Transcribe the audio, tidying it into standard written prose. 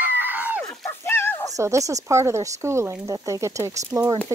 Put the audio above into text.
So this is part of their schooling, that they get to explore and